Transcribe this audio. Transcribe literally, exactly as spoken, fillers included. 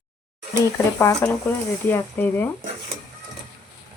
ಈ ಕಡೆ ಪಾಕನೂ ಕೂಡ ರೆಡಿ ಆಗ್ತಾ ಇದೆ.